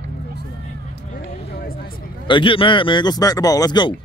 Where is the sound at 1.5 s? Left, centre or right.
Left.